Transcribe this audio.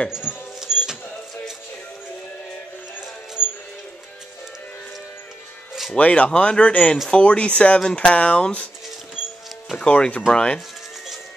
Weighed 147 pounds, according to Brian.